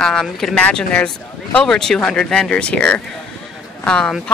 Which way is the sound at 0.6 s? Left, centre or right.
Left.